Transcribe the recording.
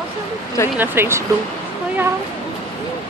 Tô aqui na frente do Royal.